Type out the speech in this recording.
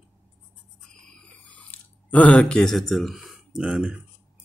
Okey, settle. Ni.